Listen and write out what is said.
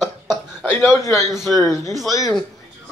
He knows you ain't serious. You see him?